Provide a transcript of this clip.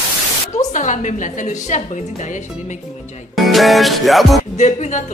Tout ça là même là, c'est le chef bandit derrière chez les mecs qui m'ont. Depuis notre